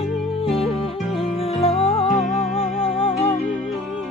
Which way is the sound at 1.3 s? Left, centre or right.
Left.